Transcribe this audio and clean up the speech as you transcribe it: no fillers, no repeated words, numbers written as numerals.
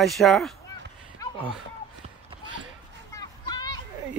Asha. Oh.